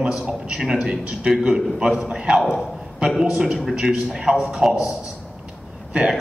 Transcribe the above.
Opportunity to do good, both for health, but also to reduce the health costs that